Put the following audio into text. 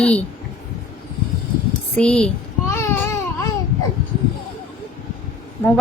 C.